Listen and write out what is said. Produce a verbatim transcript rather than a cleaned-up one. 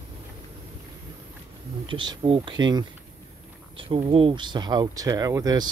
I'm just walking towards the hotel. There's